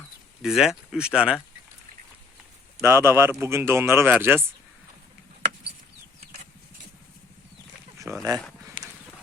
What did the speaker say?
Bize 3 tane. Daha da var. Bugün de onları vereceğiz. Şöyle.